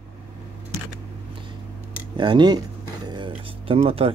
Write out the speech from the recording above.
يعني تم ترك.